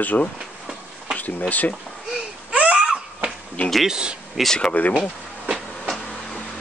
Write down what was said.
Στη μέση. Γκινγκίς, ήσυχα παιδί μου.